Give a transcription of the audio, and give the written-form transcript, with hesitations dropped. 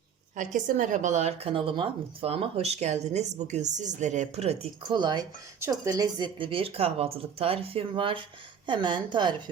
Herkese merhabalar, kanalıma, mutfağıma hoş geldiniz. Bugün sizlere pratik, kolay, çok da lezzetli bir kahvaltılık tarifim var. Hemen tarifim.